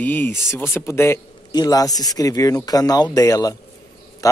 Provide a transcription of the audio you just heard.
Se você puder ir lá se inscrever no canal dela, tá?